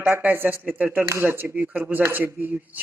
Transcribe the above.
टाकायचे असले तर टरबुजाचे बी, खरबुजाचे बी.